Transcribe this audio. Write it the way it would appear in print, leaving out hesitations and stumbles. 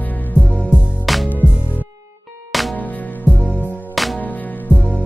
(no speech)